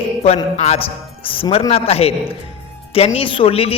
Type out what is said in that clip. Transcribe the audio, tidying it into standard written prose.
पण आज स्मरणात आहेत. त्यांनी सोडलेली.